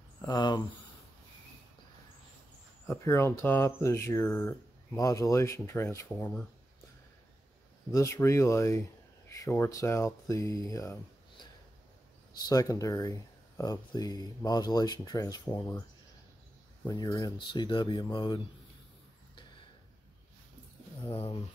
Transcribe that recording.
Up here on top is your modulation transformer. This relay shorts out the secondary of the modulation transformer when you're in CW mode.